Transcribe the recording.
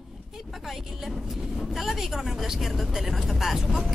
Heippa kaikille! Tällä viikolla minun pitäisi kertoa teille noista pääsykokkeista.